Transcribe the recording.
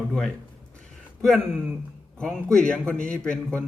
ด้วย เพื่อนของกุ้ยเหลียงคนนี้เป็นคน